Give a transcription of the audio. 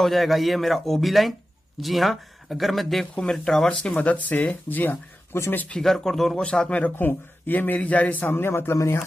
हो जाएगा ये मेरा ओबी लाइन। जी हाँ, अगर मैं देखूं मेरे ट्रावर्स की मदद से, जी हाँ, कुछ मैं इस फिगर को दोनों को साथ में रखूं, ये मेरी जा रही सामने, मतलब मैंने यहाँ।